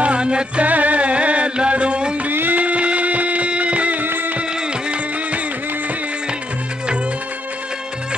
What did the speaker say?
ते लड़ूंगी।